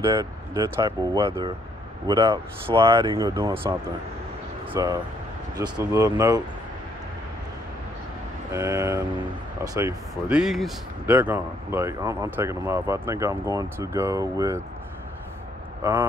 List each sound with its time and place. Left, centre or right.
0.0 s speech: centre
4.7 s speech: centre
8.5 s speech: centre
15.8 s speech: centre